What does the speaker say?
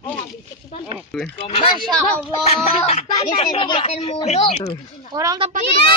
Masya Allah, geser-geser mulu. Orang tempat duduk.